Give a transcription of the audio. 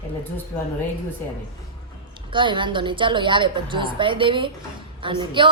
એટલે જ્યુસ પીવાનું રહી ગયું છે એને. કઈ વાંધો નહીં, ચાલો એ આવે પછી જ્યુસ પાઈ દેવી. અને કેવો.